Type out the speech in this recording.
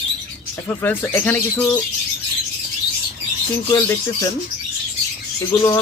এখন ফ্রেন্ডস, এখানে কিছু কিং কোয়েল দেখতেছেন, এগুলো।